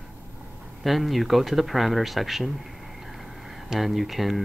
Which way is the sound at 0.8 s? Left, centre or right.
Centre.